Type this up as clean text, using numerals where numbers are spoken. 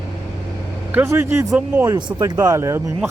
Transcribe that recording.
Кажу, йдіть за мною, все так далі. Ну, і.